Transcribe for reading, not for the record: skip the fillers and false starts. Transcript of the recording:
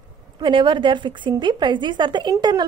whenever they are fixing the price. These are the internal